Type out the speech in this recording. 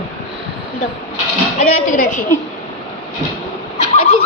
இதோ அதை எடுத்துக்கிறேன்.